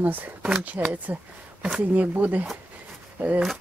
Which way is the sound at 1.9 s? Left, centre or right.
Right.